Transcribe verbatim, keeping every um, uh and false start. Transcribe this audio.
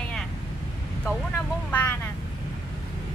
Nè, cũ nó bốn ba nè.